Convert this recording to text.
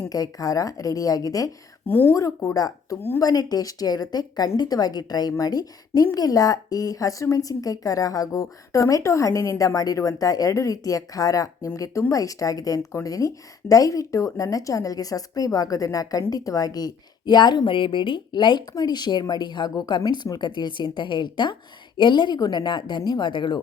ಮೆಣಸಿನ್ಕಾಯಿ ಖಾರ ರೆಡಿಯಾಗಿದೆ. ಮೂರು ಕೂಡ ತುಂಬಾ ಟೇಸ್ಟಿಯಾಗಿರುತ್ತೆ. ಖಂಡಿತವಾಗಿ ಟ್ರೈ ಮಾಡಿ. ನಿಮಗೆಲ್ಲ ಈ ಹಸಿರು ಮೆಣಸಿನ್ಕಾಯಿ ಖಾರ ಹಾಗೂ ಟೊಮೆಟೊ ಹಣ್ಣಿನಿಂದ ಮಾಡಿರುವಂಥ ಎರಡು ರೀತಿಯ ಖಾರ ನಿಮಗೆ ತುಂಬ ಇಷ್ಟ ಆಗಿದೆ ಅಂದ್ಕೊಂಡಿದ್ದೀನಿ. ದಯವಿಟ್ಟು ನನ್ನ ಚಾನಲ್ಗೆ ಸಬ್ಸ್ಕ್ರೈಬ್ ಆಗೋದನ್ನು ಖಂಡಿತವಾಗಿ ಯಾರೂ ಮರೆಯಬೇಡಿ. ಲೈಕ್ ಮಾಡಿ, ಶೇರ್ ಮಾಡಿ ಹಾಗೂ ಕಮೆಂಟ್ಸ್ ಮೂಲಕ ತಿಳಿಸಿ ಅಂತ ಹೇಳ್ತಾ ಎಲ್ಲರಿಗೂ ನನ್ನ ಧನ್ಯವಾದಗಳು.